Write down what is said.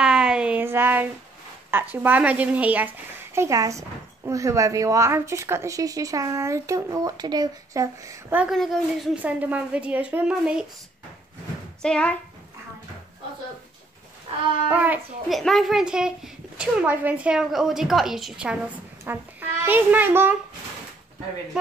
Guys, actually, why am I doing hey guys? Hey guys, whoever you are, I've just got this YouTube channel and I don't know what to do, so we're going to go and do some Slenderman videos with my mates. Say hi. Hi. What's up? Hi. Alright, my friend here, two of my friends here have already got YouTube channels. And here's my mum.